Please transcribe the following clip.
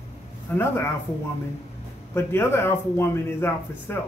Another alpha woman, but the other alpha woman is out for self.